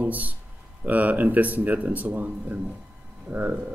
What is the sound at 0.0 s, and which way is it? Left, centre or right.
A man's voice, right.